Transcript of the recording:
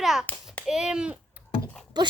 Dobra.